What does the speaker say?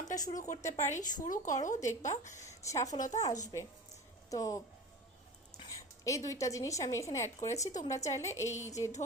শুরু করতে পারি। শুরু করো, দেখবা সফলতা আসবে। তো এই দুইটা জিনিস আমি এখানে অ্যাড করেছি। তোমরা চাইলে এই যে।